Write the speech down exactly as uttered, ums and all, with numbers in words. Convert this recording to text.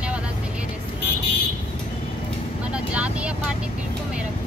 ధన్యవాదాలు తెలియజేస్తున్నాను. మన జాతీయ పార్టీ పిలుపు మేరకు.